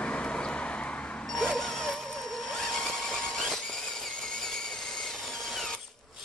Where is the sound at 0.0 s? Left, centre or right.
Left.